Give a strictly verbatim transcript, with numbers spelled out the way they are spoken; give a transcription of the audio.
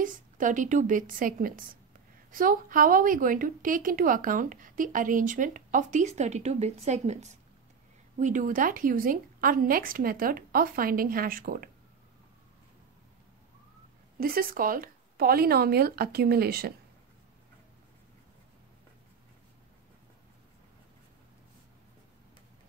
thirty-two bit segments. So how are we going to take into account the arrangement of these thirty-two bit segments? We do that using our next method of finding hash code. This is called polynomial accumulation.